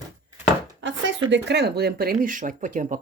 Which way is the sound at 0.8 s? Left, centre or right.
Right.